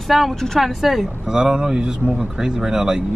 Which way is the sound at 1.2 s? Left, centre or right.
Right.